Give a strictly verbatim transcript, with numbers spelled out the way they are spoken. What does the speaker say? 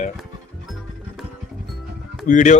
Video.